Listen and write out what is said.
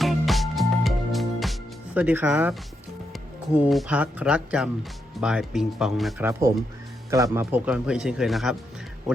สวัสดีครับ ครูพักรักจำ by ปิงปองนะครับผมกลับมาพบกันเพื่อนอีกเช่นเคยนะครับ